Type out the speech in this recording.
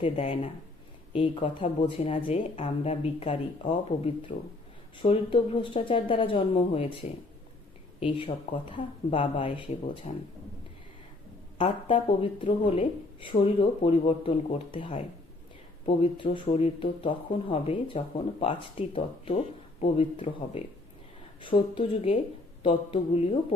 দেয় না। এই কথা বোঝে না যে আমরা বিকারী, অপবিত্র। শরীর তো ভ্রষ্টাচার দ্বারা জন্ম হয়েছে। এই সব কথা বাবা এসে বোঝান। আত্মা পবিত্র হলে শরীরও পরিবর্তন করতে হয়। পবিত্র শরীর তো তখন হবে যখন পাঁচটি তত্ত্ব পবিত্র হবে। সত্যযুগে তত্ত্বগুলিও।